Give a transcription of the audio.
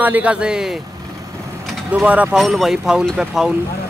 सोनालिका से दोबारा फाउल भाई, फाउल पे फाउल।